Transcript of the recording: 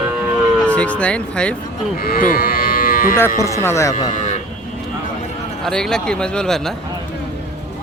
6952 2টা 4 শোনা যায় আপনার। আর এগুলা কি মজবুল ভাই না?